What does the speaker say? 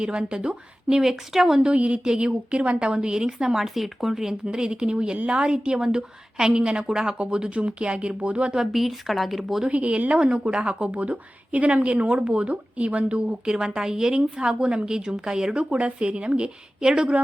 ಇರುವಂಥದ್ದು. ನೀವು ಎಕ್ಸ್ಟ್ರಾ ಒಂದು ಈ ರೀತಿಯಾಗಿ ಹುಕ್ಕಿರುವಂಥ ಒಂದು ಇಯರಿಂಗ್ಸ್ನ ಮಾಡಿಸಿ ಇಟ್ಕೊಂಡ್ರಿ ಅಂತಂದರೆ ಇದಕ್ಕೆ ನೀವು ಎಲ್ಲ ರೀತಿಯ ಒಂದು ಹ್ಯಾಂಗಿಂಗನ್ನು ಕೂಡ ಹಾಕೋಬೋದು. ಜುಮ್ಕಿ ಆಗಿರ್ಬೋದು ಅಥವಾ ಬೀಡ್ಸ್ಗಳಾಗಿರ್ಬೋದು, ಹೀಗೆ ಎಲ್ಲವನ್ನು ಕೂಡ ಹಾಕೋಬೋದು. ಇದು ನಮಗೆ ನೋಡ್ಬೋದು, ಈ ಒಂದು ಹುಕ್ಕಿರುವಂತಹ ಇಯರಿಂಗ್ಸ್ ಹಾಗೂ ನಮಗೆ ಜುಮ್ಕಾ ಎರಡೂ ಕೂಡ ಸೇರಿ ನಮಗೆ 2 ಗ್ರಾಮ್.